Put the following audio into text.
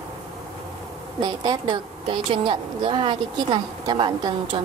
Để test được cái truyền nhận giữa hai cái kit này, các bạn cần chuẩn.